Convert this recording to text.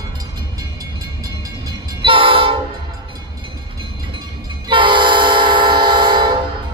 (no speech)